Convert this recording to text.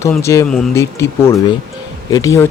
প্রথম যে মন্দিরটি পড়বে এটি।